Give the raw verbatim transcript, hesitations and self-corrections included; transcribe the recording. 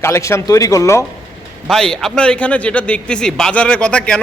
Collection তৈরি করলো। ভাই, আপনার এখানে যেটা দেখতেছি, বাজারের কথা কেন?